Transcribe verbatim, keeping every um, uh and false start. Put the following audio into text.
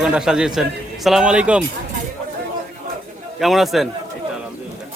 দোকানটা সাজিয়েছেন। সালাম আলাইকুম, কেমন আছেন?